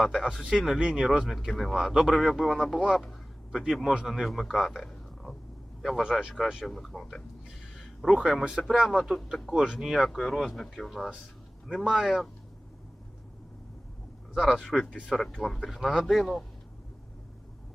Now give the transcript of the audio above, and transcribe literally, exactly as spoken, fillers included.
А суцільної лінії розмітки немає. Добре, якби вона була б, тоді б можна не вмикати. Я вважаю, що краще вмикнути. Рухаємося прямо, тут також ніякої розмітки у нас немає. Зараз швидкість сорок кілометрів на годину.